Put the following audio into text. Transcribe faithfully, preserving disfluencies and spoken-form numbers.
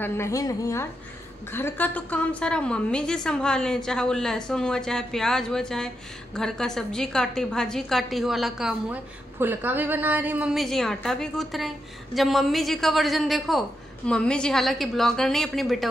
नहीं नहीं यार, घर का तो काम सारा मम्मी जी संभाले, चाहे वो लहसुन हुआ, चाहे प्याज हुआ, चाहे घर का सब्जी काटी भाजी काटी वाला काम हुआ। फुलका भी बना रही मम्मी जी, आटा भी गूँथ रही। जब मम्मी जी का वर्जन देखो, मम्मी जी हालांकि ब्लॉगर नहीं, अपनी बेटा।